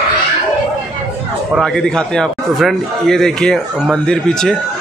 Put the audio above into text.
और आगे दिखाते हैं आप। तो फ्रेंड ये देखिए मंदिर पीछे।